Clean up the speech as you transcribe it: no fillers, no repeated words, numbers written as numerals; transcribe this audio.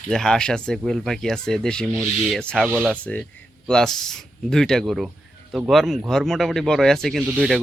যে হাঁস আছে, কোয়েল পাখি আছে, দেশি মুরগি, ছাগল আছে, প্লাস দুইটা গরু। তো ঘর মোটামুটি বড় আছে, কিন্তু দুইটা।